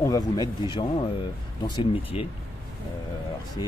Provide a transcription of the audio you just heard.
On va vous mettre des gens dont c'est le métier. Alors c'est